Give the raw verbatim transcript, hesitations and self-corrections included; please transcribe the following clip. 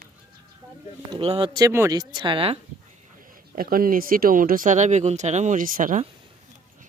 এগুলো হচ্ছে মরিচ ছাড়া। এখন নিছি টমেটো ছাড়া, বেগুন ছাড়া, মরিচ ছাড়া।